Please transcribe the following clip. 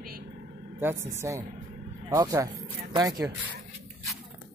That's insane. Okay. Thank you.